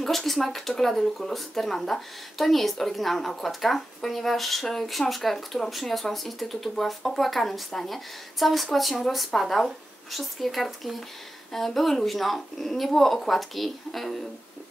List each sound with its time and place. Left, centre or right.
0.0 s speech: centre